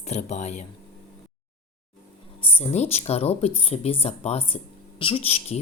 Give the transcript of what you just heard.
Стрибає. Синичка робить собі запаси жучків.